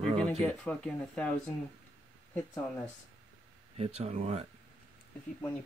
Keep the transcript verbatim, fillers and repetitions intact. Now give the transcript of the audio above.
You're gonna get fucking a thousand hits on this. Hits on what? If you, when you.